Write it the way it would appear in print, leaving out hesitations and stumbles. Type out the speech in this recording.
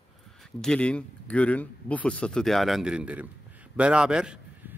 Gelin, görün, bu fırsatı değerlendirin derim. Beraber.